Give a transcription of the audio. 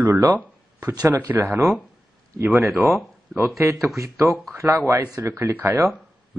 눌러 붙여넣기를 한 후 이번에도 Rotate 90도 Clockwise를 클릭하여.